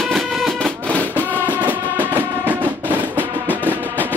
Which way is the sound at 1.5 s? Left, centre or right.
Right.